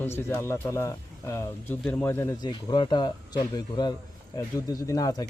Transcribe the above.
শুনছি যে আল্লাহ তাআলা যুদ্ধের ময়দানে যে ঘোড়াটা চলবে, ঘোড়ার যুদ্ধে যদি না থাকে।